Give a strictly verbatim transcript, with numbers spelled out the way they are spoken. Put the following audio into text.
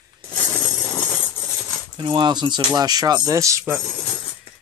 Been a while since I've last shot this, but